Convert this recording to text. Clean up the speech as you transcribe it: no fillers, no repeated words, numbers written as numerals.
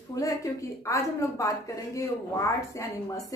Full है क्योंकि आज हम लोग बात करेंगे वार्ट्स यानी मस्से।